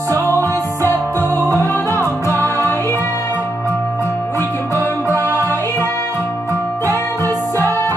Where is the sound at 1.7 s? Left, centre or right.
Left.